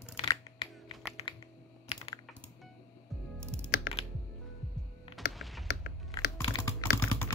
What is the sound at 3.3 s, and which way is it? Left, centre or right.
Typing, centre.